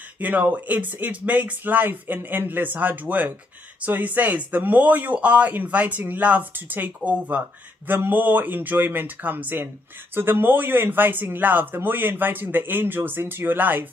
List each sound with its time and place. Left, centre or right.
0.2 s speech: right